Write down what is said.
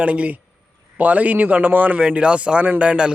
ആണെങ്കിൽ പലക ഇനി കണ്ടമാനം വേണ്ടി ആ സാധനം ഉണ്ടായണ്ട.